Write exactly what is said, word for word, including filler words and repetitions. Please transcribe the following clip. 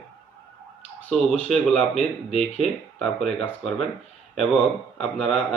So অবশ্যই এগুলো আপনি দেখে তারপরে কাজ করবেন এবং আপনারা।